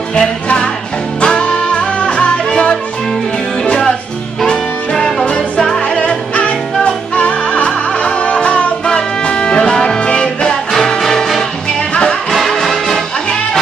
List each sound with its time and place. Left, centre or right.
0.1 s music: left
1.6 s music: left
5.2 s music: centre
5.8 s music: left; by 11.4 s centre
11.9 s music: left
12.3 s music: centre